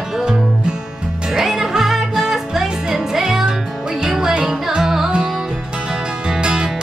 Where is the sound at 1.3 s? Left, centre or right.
Centre.